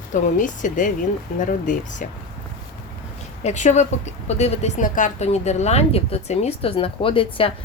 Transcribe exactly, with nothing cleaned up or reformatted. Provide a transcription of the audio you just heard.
В тому місці, де він народився. Якщо ви подивитесь на карту Нідерландів, то це місто знаходиться.